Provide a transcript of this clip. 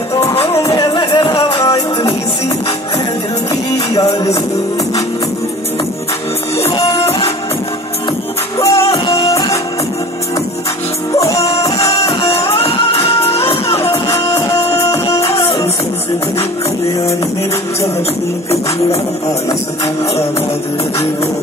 तो मैं लहरावा इतनी सी है दिल की आरज़ू। से भरी खलियान मेरे जहाँ झूम के भंगड़ा आ न सका आबाद रहे वो।